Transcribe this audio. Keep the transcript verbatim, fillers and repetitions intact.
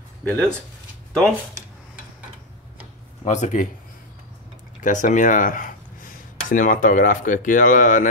Beleza? Então, mostra aqui. Que essa minha cinematográfica aqui, ela, né?